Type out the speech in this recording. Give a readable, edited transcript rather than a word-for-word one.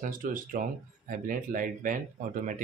To strong ambient light when automatic.